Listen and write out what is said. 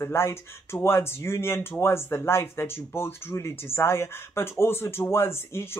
The light, towards union, towards the life that you both truly desire, but also towards each.